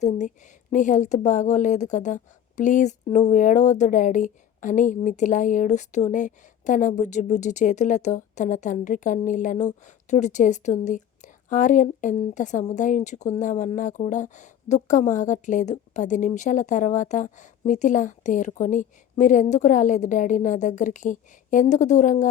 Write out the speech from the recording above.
నీ హెల్త్ బాగోలేదు కదా, ప్లీజ్ నువ్వు ఏడవద్దు డాడీ అని మిథిల ఏడుస్తూనే తన బుజ్జి బుజ్జి చేతులతో తన తండ్రి కన్నీళ్లను తుడిచేస్తుంది. ఆర్యన్ ఎంత సముదాయించుకుందామన్నా కూడా దుఃఖం ఆగట్లేదు. 10 నిమిషాల తర్వాత మిథిల తేరుకొని, మీరెందుకు రాలేదు డాడీ నా దగ్గరికి? ఎందుకు దూరంగా?